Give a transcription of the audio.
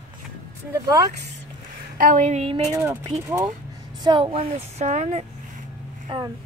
In the box, we made a little peephole, so when the sun